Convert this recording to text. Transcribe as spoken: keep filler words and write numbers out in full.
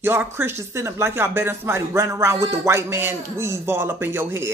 Y'all Christians sitting up like y'all better than somebody running around with the white man weave all up in your head.